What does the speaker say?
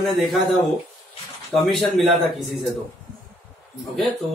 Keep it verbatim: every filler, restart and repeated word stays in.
हमने देखा था वो कमीशन मिला था किसी से, तो ओके, तो।